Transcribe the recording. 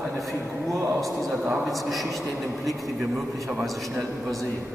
Eine Figur aus dieser Davidsgeschichte in den Blick, die wir möglicherweise schnell übersehen.